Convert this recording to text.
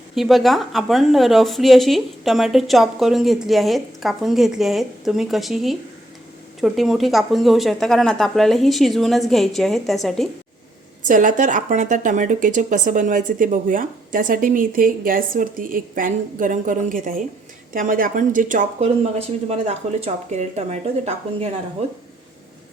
ही बघा, आपण रफली अशी टमॅटो चॉप करून घेतली आहेत, कापून घेतली आहेत. तुम्ही कशीही छोटी मोठी कापून घेऊ शकता, कारण आता आपल्याला ही शिजवूनच घ्यायची आहे त्यासाठी. चला तर आपण आता टमॅटो केचप कसं बनवायचं ते बघूया. त्यासाठी मी इथे गॅसवरती एक पॅन गरम करून घेत आहे. त्यामध्ये आपण जे चॉप करून मगाशी मी तुम्हाला दाखवले चॉप केलेले टमॅटो, ते टाकून घेणार आहोत.